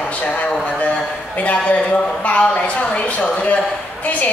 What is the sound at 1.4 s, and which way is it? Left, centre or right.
Speech, left.